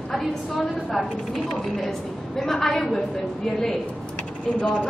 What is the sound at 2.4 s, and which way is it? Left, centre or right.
Speech, centre.